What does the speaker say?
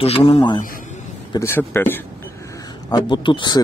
Тожу немає. 55. Або тут все.